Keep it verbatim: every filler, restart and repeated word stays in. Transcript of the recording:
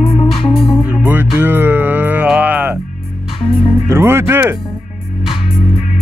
Робити! Робити!